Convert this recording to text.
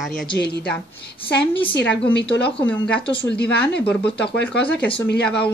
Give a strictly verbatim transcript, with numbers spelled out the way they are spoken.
Aria gelida. Sammy si raggomitolò come un gatto sul divano e borbottò qualcosa che assomigliava a